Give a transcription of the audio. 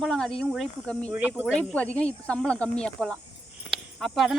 சம்பளம் அதிகம், உழைப்பு கம்மி. அப்போ உழைப்பு அதிகம், இப்போ சம்பளம் கம்மி அப்போல்லாம். அப்போ அதனால.